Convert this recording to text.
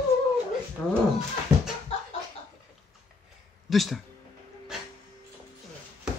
どうした？